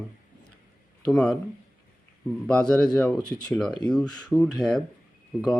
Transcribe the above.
তোমার বাজারে যাওয়া উচিত ছিল। You should have gone.